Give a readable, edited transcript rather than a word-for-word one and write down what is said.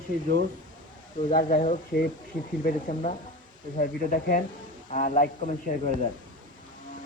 সেই জোস। তো যার যাই হোক, সেই ফিল পেয়েছি আমরা। তো সবাই ভিডিও দেখেন আর like comment share করে দেন।